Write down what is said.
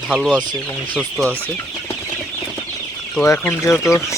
ভালো আছে এবং সুস্থ আছে। তো এখন যেহেতু